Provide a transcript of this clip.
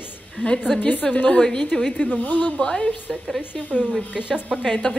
На этом месте. Записываем новое видео, и ты нам улыбаешься красивой улыбкой. Сейчас пока это